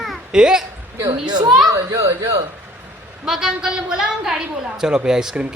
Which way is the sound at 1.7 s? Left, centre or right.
Right.